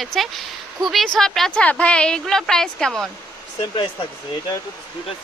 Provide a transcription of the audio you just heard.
খুবই সফট। আচ্ছা ভাইয়া, এইগুলোর প্রাইস কেমন? সেম প্রাইস থাকছে, এটা একটু দুইটা।